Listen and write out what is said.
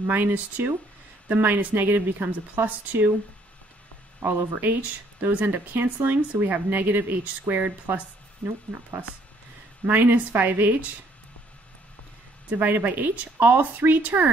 Minus 2. The minus negative becomes a plus 2 all over h. Those end up canceling, so we have negative h squared plus, nope, not plus, minus 5h divided by h. All three terms.